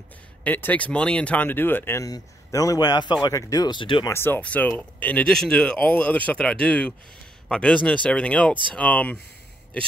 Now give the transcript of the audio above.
And it takes money and time to do it. And the only way I felt like I could do it was to do it myself. So in addition to all the other stuff that I do, my business, everything else, it's